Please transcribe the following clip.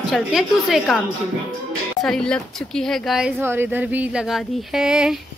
चलते हैं दूसरे काम के लिए। सारी लग चुकी है गाइस और इधर भी लगा दी है।